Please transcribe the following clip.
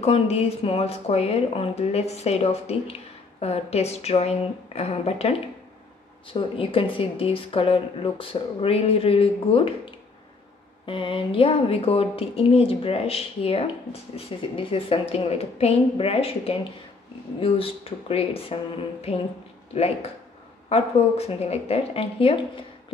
Click on the small square on the left side of the test drawing button. So you can see this color looks really, really good. And yeah, we got the image brush here. This is something like a paint brush you can use to create some paint like artwork, something like that. And here